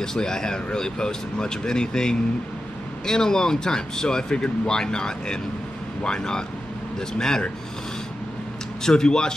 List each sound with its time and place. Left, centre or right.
0.0 s speech: centre
8.8 s speech: centre